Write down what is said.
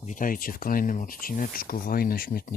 Witajcie w kolejnym odcineczku Wojny Śmietnikowej.